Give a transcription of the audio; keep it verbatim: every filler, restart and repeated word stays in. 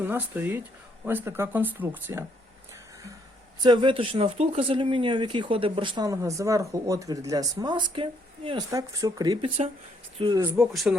У нас стоїть ось така конструкція. Це виточена втулка з алюмінію, в якій ходить борштанга, зверху отвір для смазки. І ось так все кріпиться. З боку ще.